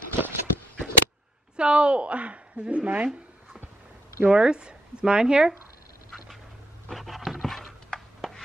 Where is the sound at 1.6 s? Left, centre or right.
Right.